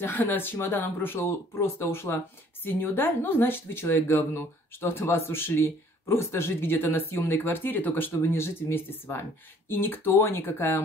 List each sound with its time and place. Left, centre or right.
0.0 s speech: left